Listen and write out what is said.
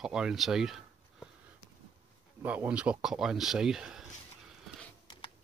Copper inside. That one's got copper inside.